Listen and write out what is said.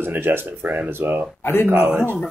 Was an adjustment for him as well. I didn't know.